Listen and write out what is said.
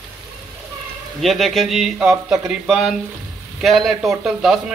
ये देखें जी, आप तकरीबन कह लें टोटल 10 मिनट।